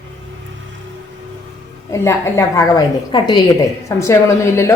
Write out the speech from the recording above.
എല്ലാ ഭാഗമായില്ലേ? കട്ട് ചെയ്യട്ടെ, സംശയങ്ങളൊന്നുമില്ലല്ലോ.